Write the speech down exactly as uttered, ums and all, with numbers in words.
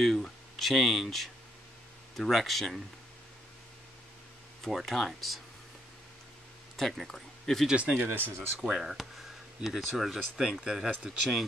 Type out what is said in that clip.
To change direction four times, technically. If you just think of this as a square, you could sort of just think that it has to change.